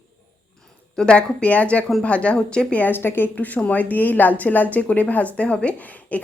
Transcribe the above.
তো দেখো পেঁয়াজ এখন ভাজা হচ্ছে। পেঁয়াজটাকে একটু সময় দিয়েই লালচে লালচে করে ভাজতে হবে।